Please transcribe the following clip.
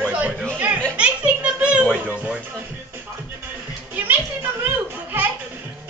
White boy You're mixing the moves. White Doughboy. You're mixing the moves, okay?